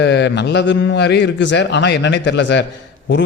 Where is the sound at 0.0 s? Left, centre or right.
Left.